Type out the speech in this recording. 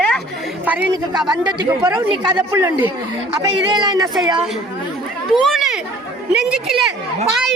பரவீனுக்கு வந்ததுக்கு பிறகு நீ கதை புல்லுண்டு. அப்ப இதெல்லாம் என்ன செய்ய? தூளு நெஞ்சுக்கில பாய்.